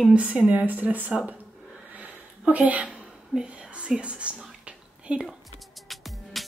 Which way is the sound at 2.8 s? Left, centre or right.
Right.